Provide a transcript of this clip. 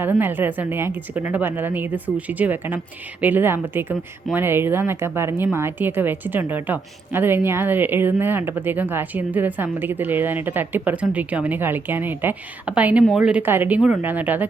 അത് നല്ല രസമുണ്ട്. ഞാൻ കിച്ചിക്കുട്ടനോട് പറഞ്ഞത് നീ ഇത് സൂക്ഷിച്ച് വെക്കണം, വലുതാകുമ്പോഴത്തേക്കും മോനെ എഴുതാന്നൊക്കെ പറഞ്ഞ് മാറ്റിയൊക്കെ വെച്ചിട്ടുണ്ട് കേട്ടോ. അത് കഴിഞ്ഞ് ഞാൻ എഴുതുന്നത് കണ്ടപ്പോഴത്തേക്കും കാശി എന്ത് സമ്മതിക്കത്തില്ല എഴുതാനായിട്ട്, തട്ടിപ്പറിച്ചുകൊണ്ടിരിക്കും അവന് കളിക്കാനായിട്ട്. അപ്പോൾ അതിന്റെ മുകളിലൊരു കരടിയും കൂടെ ഉണ്ടായിരുന്നു കേട്ടോ. അത്.